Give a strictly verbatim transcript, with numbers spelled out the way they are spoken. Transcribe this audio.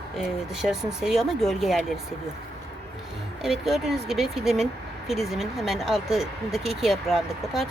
E, dışarısını seviyor ama gölge yerleri seviyor. Evet, gördüğünüz gibi fidemin, filizimin hemen altındaki iki yaprağını da kopartıyorum.